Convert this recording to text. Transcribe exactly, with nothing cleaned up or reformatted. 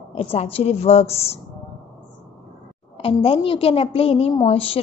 It's actually works. And then you can apply any moisture.